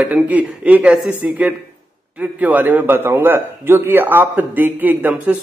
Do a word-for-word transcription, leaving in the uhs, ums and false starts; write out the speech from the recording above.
Pattern की एक ऐसी सीक्रेट ट्रिक के बारे में बताऊंगा जो कि आप देख के एकदम से।